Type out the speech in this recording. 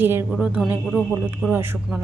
জিরের গুঁড়ো, ধনে গুঁড়ো, হলুদ গুঁড়ো আর শুকনো।